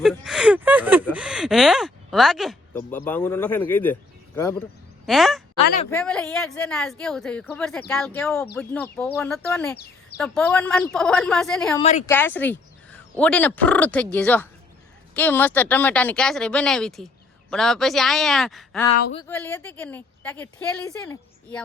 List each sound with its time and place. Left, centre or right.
0.0 s speech: centre
5.0 s speech: centre
11.8 s speech: left
12.0 s speech: centre